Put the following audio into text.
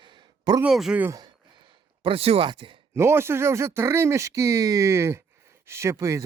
Продовжую працювати. Ну ось уже три мішки щепи.